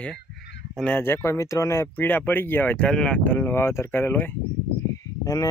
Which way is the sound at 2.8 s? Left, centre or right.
Centre.